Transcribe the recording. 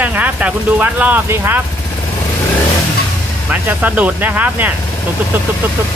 ครับ แต่คุณดูวัดรอบสิครับ มันจะสะดุดนะครับเนี่ยตุบตุบตุบตุบตุบตุบ